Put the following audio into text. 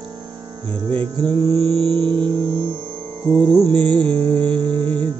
Nirvignam Kuru Me.